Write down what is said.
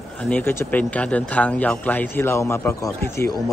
อันนี้ก็จะเป็นการเดินทางยาวไกลที่เรามาประกอบพิธีอุม